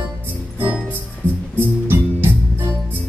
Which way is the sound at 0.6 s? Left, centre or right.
Right.